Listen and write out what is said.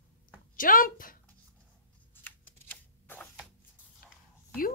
Jump! You